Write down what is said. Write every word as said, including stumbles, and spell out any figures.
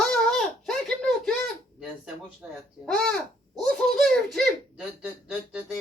Ha, sen kimle yatıyorsun? Ben Semoş'la yatıyorum. Ha, o solda evcil. Dört dört dört dört.